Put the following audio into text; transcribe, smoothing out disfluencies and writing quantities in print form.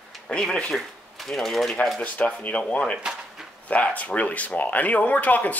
And even if you already have this stuff and you don't want it, that's really small. And you know, when we're talking